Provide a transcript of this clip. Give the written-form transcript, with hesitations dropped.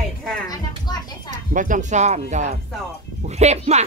ค่ะ อันน้ำก้อนได้ค่ะ บ่ต้องซ้อมดอก สอบ เว็บมา